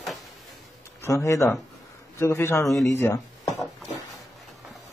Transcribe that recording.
纯黑的，这个非常容易理解。